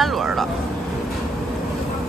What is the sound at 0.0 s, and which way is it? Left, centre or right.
Vehicle, centre.